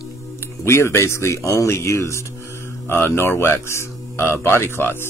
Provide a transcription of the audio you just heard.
We have basically only used Norwex body cloths.